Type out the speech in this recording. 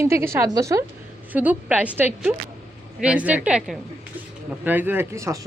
3 থেকে 7 বছর, শুধু প্রাইসটা একটু, রেঞ্জটা একটু একরকম। না, প্রাইসও একই, 700।